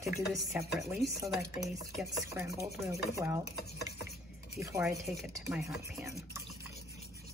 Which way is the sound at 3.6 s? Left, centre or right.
Left.